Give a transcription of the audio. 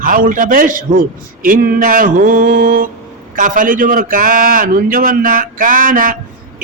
হা উল্টা পেশ হু, ইন্নাহু, কাফালি জবর কা, নুন জবর না, কানা।